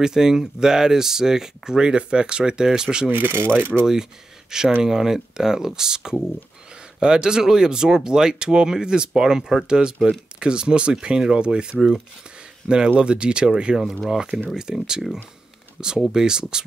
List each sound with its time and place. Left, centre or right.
0.0 s speech: centre
3.1 s speech: right
3.8 s speech: centre
14.0 s speech: centre
16.1 s speech: centre